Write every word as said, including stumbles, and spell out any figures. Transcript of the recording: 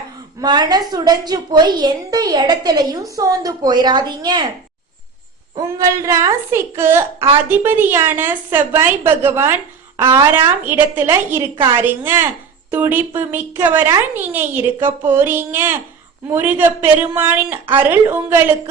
மனசுடைஞ்சு போய் எந்த இடத்துலயும் சோர்ந்து போயிடாதீங்க. உங்கள் ராசிக்கு அதிபதியான செவ்வாய் பகவான் ஆறாம் இடத்துல இருக்காருங்க. துடிப்பு மிக்கவரா நீங்க இருக்க போறீங்க. முருக பெருமானின் அருள் உங்களுக்கு.